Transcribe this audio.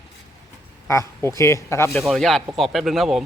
อ่ะโอเคนะครับเดี๋ยวขออนุญาตประกอบแป๊บนึงนะครับผม